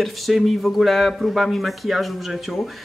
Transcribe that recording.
Pierwszymi w ogóle próbami makijażu w życiu.